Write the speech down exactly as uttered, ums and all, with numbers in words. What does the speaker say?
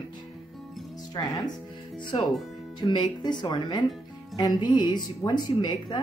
Strands. So to make this ornament, and these, once you make them,